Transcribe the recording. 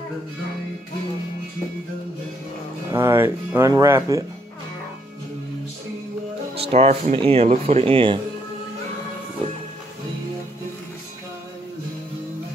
All right, unwrap it. Start from the end. Look for the end.